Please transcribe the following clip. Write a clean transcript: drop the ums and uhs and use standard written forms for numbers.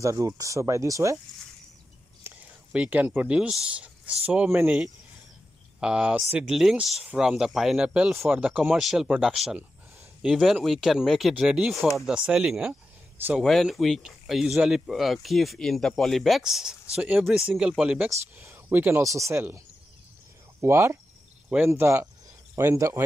The root. So by this way we can produce so many seedlings from the pineapple for the commercial production. Even we can make it ready for the selling. So when we usually keep in the polybags, so every single polybags we can also sell. Or when the